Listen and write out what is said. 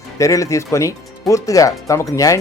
చర్యలు తీసుకొని పూర్తిగా తమకు న్యాయం.